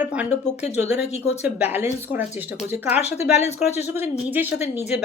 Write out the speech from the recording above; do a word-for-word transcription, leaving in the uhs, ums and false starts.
পাণ্ডব পক্ষের যোদ্ধারা কী করছে? ব্যালেন্স করার চেষ্টা করছে। কার সাথে ব্যালেন্স করার চেষ্টা করছে? নিজের সাথে নিজে।